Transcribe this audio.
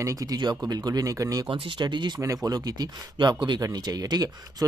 मैंने की थी जो आपको बिल्कुल भी नहीं करनी है, कौन सी स्ट्रेटेजीज मैंने फॉलो की थी जो आपको भी करनी चाहिए, ठीक है। सो।